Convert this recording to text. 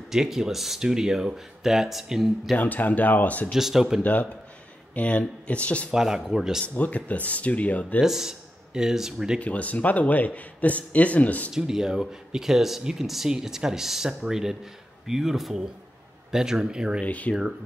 Ridiculous studio that's in downtown Dallas. It just opened up and it's just flat out gorgeous. Look at this studio. This is ridiculous. And by the way, this isn't a studio because you can see it's got a separated, beautiful bedroom area here.